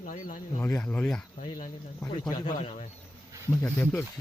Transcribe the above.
လီၤလံဧါ လီၤလံဧါ, ကွၢ်လံ ကွၢ်လံ ကွၢ်လံ, မ့ၢ်ယတဲဖျၢၣ်တ